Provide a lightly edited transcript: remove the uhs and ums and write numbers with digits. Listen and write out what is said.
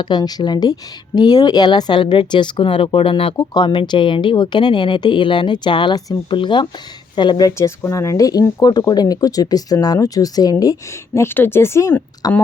శుభాకాంక్షలు అండి. మీరు ఎలా సెలబ్రేట్ చేసుకున్నారో కూడా నాకు కామెంట్ చేయండి, ఓకేనా? నేనైతే ఇలానే చాలా సింపుల్గా సెలబ్రేట్ చేసుకున్నానండి. ఇంకోటి కూడా మీకు చూపిస్తున్నాను, చూసేయండి. నెక్స్ట్ వచ్చేసి అమ్మ.